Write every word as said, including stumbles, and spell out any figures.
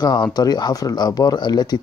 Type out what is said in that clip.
عن طريق حفر الآبار التي.